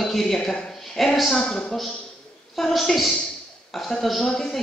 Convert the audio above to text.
Σαββατοκύριακα. Ένας άνθρωπος θα αρρωστήσει. Αυτά τα ζώα τι θα